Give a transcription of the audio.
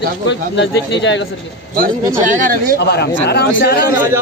कोई नजदीक नहीं जाएगा सर। पीछे आएगा रवि। अब आराम से, आराम से, आराम से।